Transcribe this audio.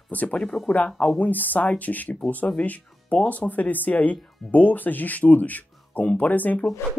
Você pode procurar alguns sites que, por sua vez, possam oferecer aí bolsas de estudos, como por exemplo o